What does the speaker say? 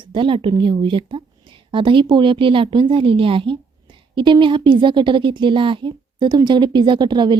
सुद्धा लाटून घेऊ शकता. आता ही पोळी आपली लाटून झालेली आहे. इथे मी हा पिझ्झा कटर घेतलेला आहे. जर तुमच्याकडे पिझ्झा कटर